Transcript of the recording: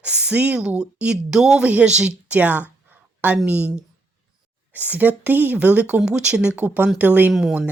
Силу і довге життя. Амінь. Святий великомученику Пантелеймоне,